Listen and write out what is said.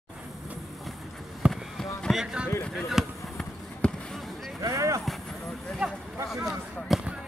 Ja.